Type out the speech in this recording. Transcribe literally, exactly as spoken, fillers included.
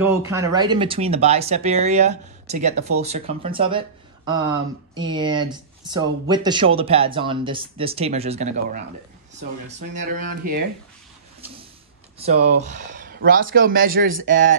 Go kind of right in between the bicep area to get the full circumference of it. Um, and so with the shoulder pads on, this, this tape measure is gonna go around it. So we're gonna swing that around here. So Roscoe measures at